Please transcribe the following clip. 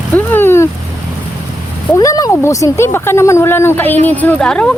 Huwag namang ubusin, te. Baka naman wala nang kainin sunod araw. Huwag.